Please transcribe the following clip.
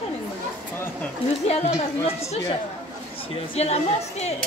Yuz yalolar nokta. Gel amaske.